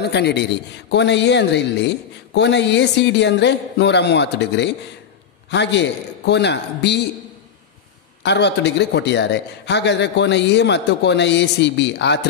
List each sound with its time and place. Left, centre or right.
0.0 s a man's voice: left
8.2 s a man's voice: left